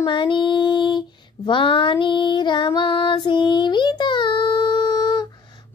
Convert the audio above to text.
వాణీ రమా సేవితా.